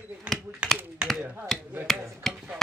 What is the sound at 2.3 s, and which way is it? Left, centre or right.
Chop, centre.